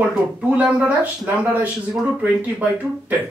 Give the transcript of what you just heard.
To 2 lambda dash, lambda dash is equal to 20 by 2, 10.